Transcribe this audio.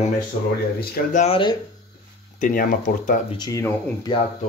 Ho messo l'olio a riscaldare, teniamo a portare vicino un piatto.